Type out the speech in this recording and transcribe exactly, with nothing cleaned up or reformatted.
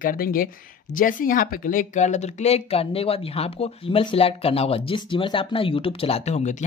कर देंगे। जैसे यहाँ पे क्लिक कर लेते तो क्लिक करने के बाद यहाँ आपको जीमेल सेलेक्ट करना होगा, जिस जीमेल से आप अपना यूट्यूब चलाते होंगे। तो।